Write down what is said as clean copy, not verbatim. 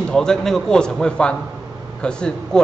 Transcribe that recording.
头在那个过程会翻，可是过。